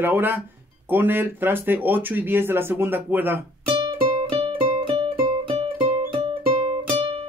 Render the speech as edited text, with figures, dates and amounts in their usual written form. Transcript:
Ahora con el traste 8 y 10 de la segunda cuerda.